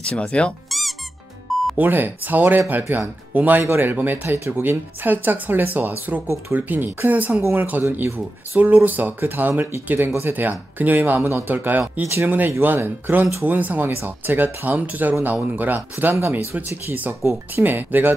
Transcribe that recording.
잊지 마세요. 올해 4월에 발표한 오마이걸 앨범의 타이틀곡인 살짝 설렜어와 수록곡 돌핀이 큰 성공을 거둔 이후 솔로로서 그 다음을 잇게 된 것에 대한 그녀의 마음은 어떨까요? 이 질문에 유아는 그런 좋은 상황에서 제가 다음 주자로 나오는 거라 부담감이 솔직히 있었고 팀에 내가